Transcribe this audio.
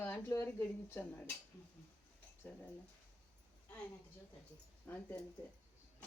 అంట్ల వరకు గడిపించన్నాడు. సరేలే. ఆయన అటు చెబుతాడు. అంతే అంతే.